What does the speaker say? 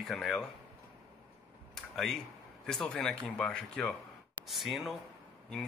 Clica nela. Aí, vocês estão vendo aqui embaixo aqui, ó, sino.